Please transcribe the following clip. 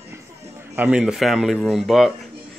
I mean the family room, but